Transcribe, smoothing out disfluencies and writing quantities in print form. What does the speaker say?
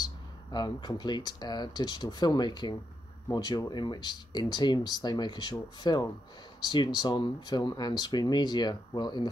complete a digital filmmaking module in which, in teams, they make a short film. Students on film and screen media will, in the